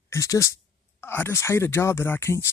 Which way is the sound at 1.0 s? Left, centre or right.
Left.